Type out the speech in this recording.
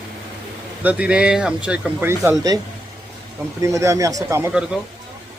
पद्धतीने आमची कंपनी चालते. कंपनीमध्ये आम्ही असं कामं करतो.